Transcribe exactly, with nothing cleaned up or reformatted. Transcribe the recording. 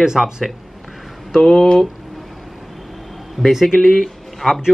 हिसाब से। तो बेसिकली आप जो।